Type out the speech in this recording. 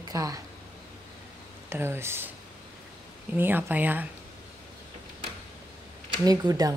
Terus ini apa ya? Ini gudang.